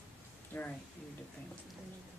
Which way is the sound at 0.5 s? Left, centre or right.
Left.